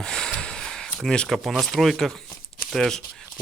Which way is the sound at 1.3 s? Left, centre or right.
Centre.